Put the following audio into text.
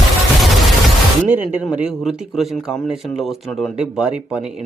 Junior NTR మరియు హృతిక్ రోషన్ కాంబినేషన్లో వస్తున్నటువంటి భారీ పాన్.